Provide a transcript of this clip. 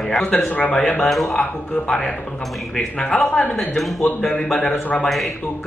Terus dari Surabaya baru aku ke Pare ataupun Kampung Inggris. Nah, kalau kalian minta jemput dari Bandara Surabaya itu ke